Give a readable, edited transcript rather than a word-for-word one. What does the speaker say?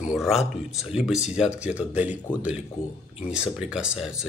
Радуются, либо сидят где-то далеко-далеко и не соприкасаются.